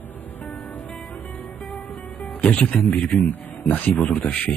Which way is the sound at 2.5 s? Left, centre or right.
Left.